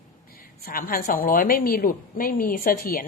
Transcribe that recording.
3,200ไม่มีหลุดไม่มีเสถียร